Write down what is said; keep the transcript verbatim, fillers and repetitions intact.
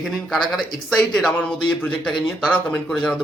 নিন। কারা কারা এক্সাইটেড আমার মতো এই প্রজেক্টটাকে নিয়ে, তারাও কমেন্ট করে জানাতে।